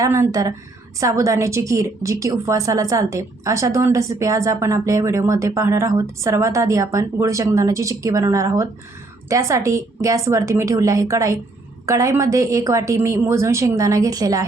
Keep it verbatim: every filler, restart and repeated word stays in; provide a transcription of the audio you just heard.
त्यानंतर साबुदाण्याची खीर जी की उपवासाला चालते. अशा दोन रेसिपी आज आपण आपल्या या व्हिडिओमध्ये पाहणार आहोत. सर्वात आधी आपण गुळ शेंगदाण्याची चिक्की बनवणार आहोत. त्यासाठी गॅसवरती मी ठेवली आहे कढाई. कढाईमध्ये एक वाटी मी मोजून शेंगदाणा घेतलेला आहे.